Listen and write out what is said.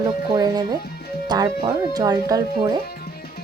করে নেবে, তারপর জল টল ভরে।